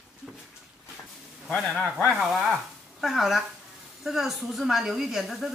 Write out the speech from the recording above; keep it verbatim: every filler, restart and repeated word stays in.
快点啦，快好了啊！快好了，这个熟芝麻留一点，在这个。